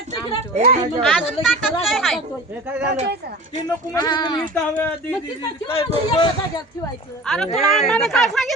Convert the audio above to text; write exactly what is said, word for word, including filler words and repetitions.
अजून ताटात काय आहे? हे काय झालं? ती नको म्हणते, तुम्ही दहाव्या दे- दे- दे- काय बघ. अरे तुला अण्णाने काय सांगितलं?